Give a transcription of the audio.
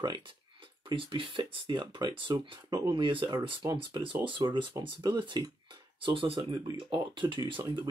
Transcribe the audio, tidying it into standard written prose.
Praise befits the upright. So not only is it a response, but it's also a responsibility. It's also something that we ought to do, something that we